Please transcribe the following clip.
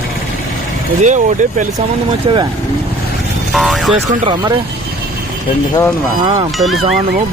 ఇది ఒకటి పెళ్లి సంబంధం వచ్చేదా, చేసుకుంటారా మరి? పెళ్లి సంబంధమా? పెళ్లి సంబంధము.